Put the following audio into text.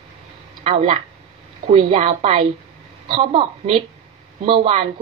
เอาละ คุยยาวไป ขอบอกนิด เมื่อวาน